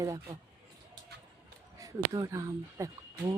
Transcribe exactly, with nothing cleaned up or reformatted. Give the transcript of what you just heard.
দেখো সুন্দর আম, দেখো।